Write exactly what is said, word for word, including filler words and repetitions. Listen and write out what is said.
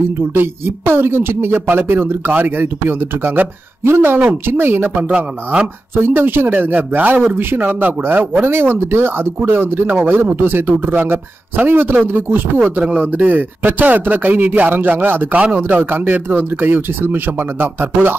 சொல்லிட்டு இப்போ வரைக்கும் சின்மயியை பல பேர் வந்துட்டு காரி காரி துப்பி வந்துட்டு இருக்காங்க. இருந்தாலும் சின்மயி என்ன பண்றாங்கன்னா, ஸோ இந்த விஷயம் கிடையாதுங்க, வேற ஒரு விஷயம் நடந்தா கூட உடனே வந்துட்டு அது கூட வந்துட்டு நம்ம வைரமுத்துவை சேர்த்து விட்டுறாங்க. சமீபத்தில் வந்துட்டு குஷ்பு ஒருத்தரங்களை வந்துட்டு பிரச்சாரத்தில் கை நீட்டி அரைஞ்சாங்க. அது காரணம் வந்துட்டு அவர் கண்ட இடத்துல வந்துட்டு கையை வச்சு சில்மிஷம் பண்ணதான். தற்போது.